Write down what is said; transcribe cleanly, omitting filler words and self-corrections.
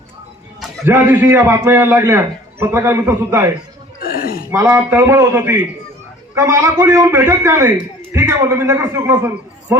ज्या दिवशी या बातम्या यायला लागल्या, पत्रकार मित्र सुद्धा आहे, मला तळमळ होत होती का मला कोणी येऊन भेटत का नाही. ठीक आहे म्हणलं, मी नगरसेवक नसेल.